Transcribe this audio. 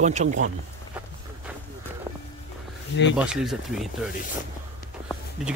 Cheongwon. The bus leaves at 3:30. Did you